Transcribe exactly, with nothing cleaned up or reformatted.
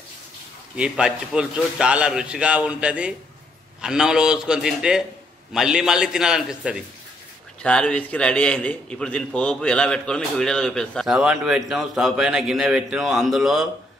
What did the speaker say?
ఈ పచ్చి పులుసు చాలా రుచిగా ఉంటుంది. అన్నంలో పోసుకొని తింటే మళ్ళీ మళ్ళీ తినాలనిపిస్తుంది. చారు విసికి రెడీ అయింది. ఇప్పుడు దీని పోపు ఎలా పెట్టుకోవాలో మీకు వీడియోలో చూపిస్తాను. స్టవ్ అంటూ పెట్టినాం, స్టవ్ పైన గిన్నె పెట్టినాం, అందులో.